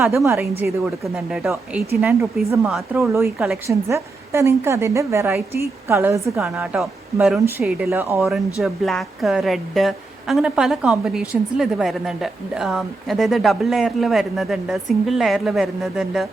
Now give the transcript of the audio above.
അതും അറേഞ്ച് ചെയ്ത് കൊടുക്കുന്നുണ്ട് കേട്ടോ. 89 റുപ്പീസ് മാത്രമേ ഉള്ളൂ ഈ കളക്ഷൻസ്. നിങ്ങൾക്ക് അതിന്റെ വെറൈറ്റി കളേഴ്സ് കാണാം കേട്ടോ. മെറൂൺ ഷെയ്ഡിൽ orange, black, red, അങ്ങനെ പല കോമ്പിനേഷൻസിൽ ഇത് വരുന്നുണ്ട്. അതായത് ഡബിൾ ലെയറിൽ വരുന്നതുണ്ട്, സിംഗിൾ ലെയറിൽ വരുന്നതുണ്ട്.